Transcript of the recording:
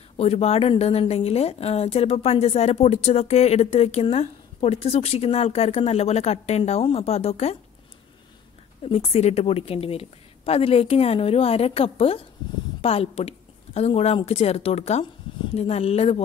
ഒരുപാടുണ്ടെന്നുണ്ടെങ്കിൽ ചിലപ്പോൾ പഞ്ചസാര പൊടിച്ചതൊക്കെ എടുത്ത് വെക്കുന്ന, പൊടിച്ച് സൂക്ഷിക്കുന്ന ആൾക്കാർക്ക് നല്ലപോലെ കട്ടയുണ്ടാവും. അപ്പോൾ അതൊക്കെ മിക്സിയിലിട്ട് പൊടിക്കേണ്ടി വരും. അപ്പോൾ അതിലേക്ക് ഞാനൊരു 1/2 കപ്പ് പാൽപ്പൊടി അതും കൂടെ നമുക്ക് ചേർത്ത് കൊടുക്കാം. ഇത് നല്ലതുപോലെ.